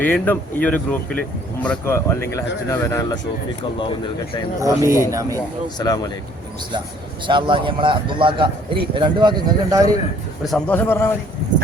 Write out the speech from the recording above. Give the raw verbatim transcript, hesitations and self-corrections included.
വീണ്ടും ഈ ഒരു ഗ്രൂപ്പിൽ ഉംറക്കോ അല്ലെങ്കിൽ ഹജ്ജിനോ വരാനുള്ള തൗഫീഖ് അള്ളാഹു നൽകട്ടെ എന്ന്. ആമീൻ, ആമീൻ. അസ്സലാമു അലൈക്കും. ഇൻഷാ അല്ലാഹ്. ഇനി നമ്മളെ അബ്ദുള്ളാക്ക ഇനി രണ്ട് വാക്ക് നിങ്ങൾക്ക് ഉണ്ടാവര് ഒരു സന്തോഷം പറഞ്ഞാൽ മതി.